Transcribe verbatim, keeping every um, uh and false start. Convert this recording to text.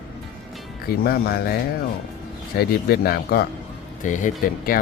ครีมามาแล้ว ใช้ดริปเวียดนามก็เทให้เต็มแก้ว